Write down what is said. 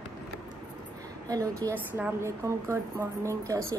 Hello जी, अस्सलाम वालेकुम, good morning. कैसे